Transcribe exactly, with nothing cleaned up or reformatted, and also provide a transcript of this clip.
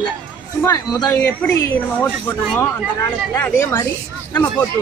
சும்மா முதல் எப்படி நம்ம ஓட்டு போட்டோமோ அந்த காலத்தில் அதே மாதிரி நம்ம போட்டு.